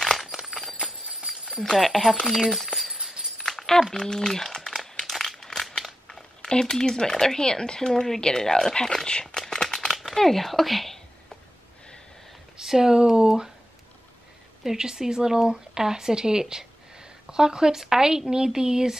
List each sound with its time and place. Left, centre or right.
0.2 s horse: centre
0.5 s horse: centre
1.2 s a sound: centre
1.7 s speech: centre
3.3 s a sound: centre
3.9 s speech: centre
4.5 s crumpling: centre
5.1 s crumpling: centre
6.0 s speech: centre
9.8 s crumpling: centre
10.1 s speech: centre
12.5 s speech: centre
14.6 s speech: centre